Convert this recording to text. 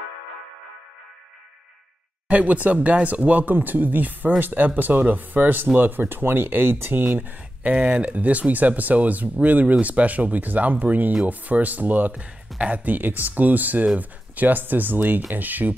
Hey, what's up guys? Welcome to the first episode of First Look for 2018. And this week's episode is really, really special because I'm bringing you a first look at the exclusive Justice League and Shoe